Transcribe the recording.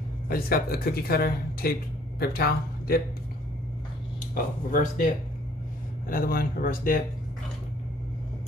I just got a cookie cutter, taped paper towel, dip. Oh, reverse dip. Another one, reverse dip.